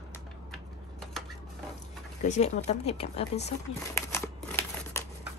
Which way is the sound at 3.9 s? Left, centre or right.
Centre.